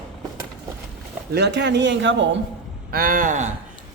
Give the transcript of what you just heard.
เหลือแค่นี้เองครับผม